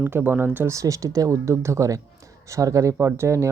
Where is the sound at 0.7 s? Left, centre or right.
Right.